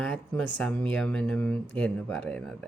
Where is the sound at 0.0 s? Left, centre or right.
Centre.